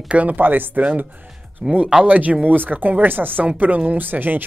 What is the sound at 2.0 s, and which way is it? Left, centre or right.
Speech, right.